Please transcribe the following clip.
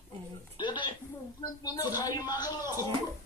Evet. Dede Filiz'in kaymağı lokumu.